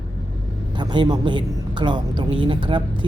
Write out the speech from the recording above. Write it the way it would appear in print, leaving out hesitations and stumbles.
ทำให้มองไม่เห็นคลองตรงนี้นะครับที่